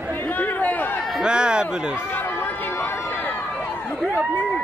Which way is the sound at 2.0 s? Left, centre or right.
Left.